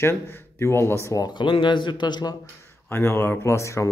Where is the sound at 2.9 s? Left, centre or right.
Left.